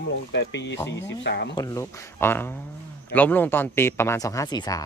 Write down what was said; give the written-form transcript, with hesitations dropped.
ลงแต่ปี 43 คนลุกอ๋อ ล้มลงตอนปีประมาณ 2543